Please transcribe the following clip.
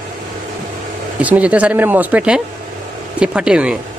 इसमें जितने सारे मेरे मॉसफेट हैं ये फटे हुए हैं।